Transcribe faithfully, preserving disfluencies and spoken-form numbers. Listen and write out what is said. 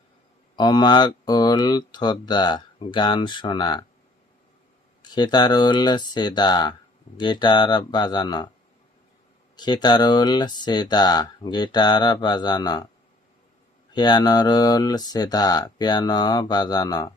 অমাক উল থদ্দা, গান শোনা। খিতারুল সেদা, গিটার বাজানো। খিতারুল সেদা, গিটার বাজানো। পিয়ানোরুল সেদা, পিয়ানো বাজানো।